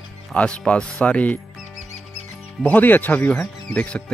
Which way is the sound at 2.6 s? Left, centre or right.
Left.